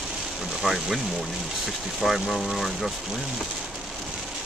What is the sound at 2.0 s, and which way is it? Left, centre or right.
Speech, centre.